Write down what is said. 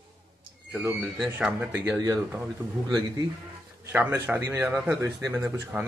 चलो मिलते हैं शाम में, तैयार वैयार होता हूँ। अभी तो भूख लगी थी, शाम में शादी में जाना था तो इसलिए मैंने कुछ खाना।